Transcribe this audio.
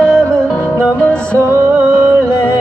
너무 설레.